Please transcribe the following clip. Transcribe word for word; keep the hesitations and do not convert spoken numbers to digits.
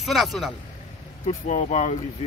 Nasyonal. Toutfwa, ou pa rive.